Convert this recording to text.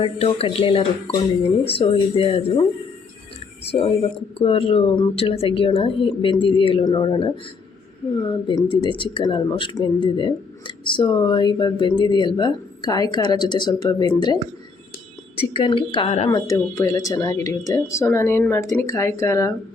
Tomato, ಕಡಲೆ ಎಲ್ಲ ರುಬ್ಕೊಂಡಿದ್ದೀನಿ. So ಇದೆ ಅದು. ಸೊ ಇವಾಗ ಕುಕ್ಕರು ಮುಚ್ಚಳ ತೆಗಿಯೋಣ, ಬೆಂದಿದೆಯೋ ಇಲ್ಲೋ ನೋಡೋಣ. ಬೆಂದಿದೆ, ಚಿಕನ್ ಆಲ್ಮೋಸ್ಟ್ ಬೆಂದಿದೆ. ಸೊ ಇವಾಗ ಬೆಂದಿದೆಯಲ್ವ, ಕಾಯಿ ಖಾರ ಜೊತೆ ಸ್ವಲ್ಪ ಬೆಂದರೆ ಚಿಕನ್ಗೆ ಖಾರ ಮತ್ತು ಉಪ್ಪು ಎಲ್ಲ ಚೆನ್ನಾಗಿ ಹಿಡಿಯುತ್ತೆ. ಸೊ ನಾನೇನು ಮಾಡ್ತೀನಿ, ಕಾಯಿ ಖಾರ.